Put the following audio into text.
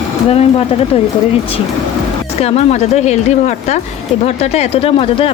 এভাবে আমি ভর্তাটা তৈরি করে নিচ্ছি। আজকে আমার মজাদার হেলদি ভর্তা। এই ভর্তাটা এতটা মজাদার।